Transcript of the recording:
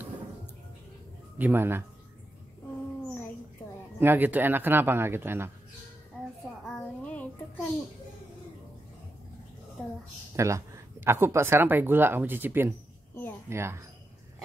Gimana? Nggak gitu enak. Nggak gitu enak. Kenapa nggak gitu enak? Soalnya itu kan itulah. Itulah. Aku sekarang pakai gula, kamu cicipin. Iya. Ya.